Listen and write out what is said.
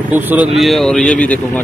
खूबसूरत भी है। और ये भी देखो।